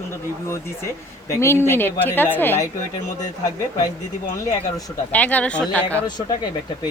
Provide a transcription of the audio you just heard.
সুন্দর রিভিউ দিছে। মিন মিনিট, ঠিক আছে? লাইট ওয়েটের মধ্যে থাকবে। প্রাইস দিয়ে দিব অনলি 1100 টাকা। 1100 টাকা। 1100 টাকায় ব্যাগটা পেয়ে।